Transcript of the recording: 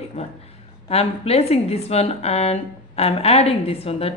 I am placing this one and I am adding this one, that